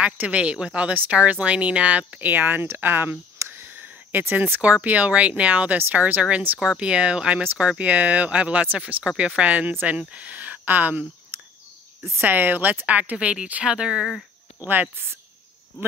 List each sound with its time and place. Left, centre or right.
0.0 s speech: right
4.8 s speech: right
11.3 s cricket: right
12.2 s speech: right; by 14.0 s centre
14.7 s speech: right